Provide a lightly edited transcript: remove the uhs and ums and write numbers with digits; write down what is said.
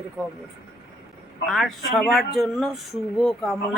খবর। আর সবার জন্য শুভ কামনা।